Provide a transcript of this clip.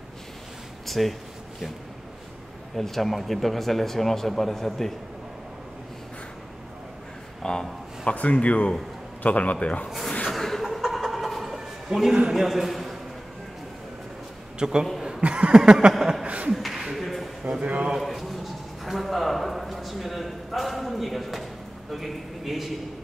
Sí. ¿Quién? El chamaquito que se lesionó se parece a ti. 아, 박승규 저 닮았대요. 본인은 동의하세요? 조금? 안녕하세요. 선수 닮았다 하시면은 다른 분 얘기하셔요. 여기 예시.